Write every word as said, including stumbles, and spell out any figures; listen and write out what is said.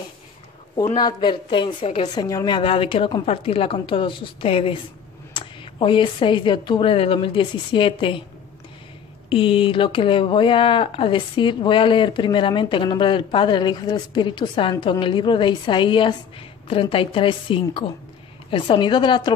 Una advertencia que el Señor me ha dado y quiero compartirla con todos ustedes. Hoy es seis de octubre de dos mil diecisiete y lo que le voy a, a decir, voy a leer primeramente en el nombre del Padre, el Hijo y del Espíritu Santo, en el libro de Isaías treinta y tres, cinco. El sonido de la trompeta.